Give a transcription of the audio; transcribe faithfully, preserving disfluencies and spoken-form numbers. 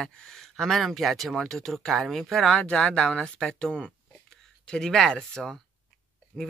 A me non piace molto truccarmi, però già dà un aspetto un- cioè, diverso. Mi